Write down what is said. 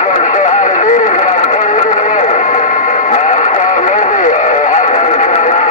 Want to say hi to Duty, but I will turn it in the road. Mod Squad Mobile.